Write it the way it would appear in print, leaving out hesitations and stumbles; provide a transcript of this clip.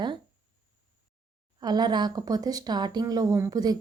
అలా రాకపోతే స్టార్టింగ్లో వంపు దగ్గర.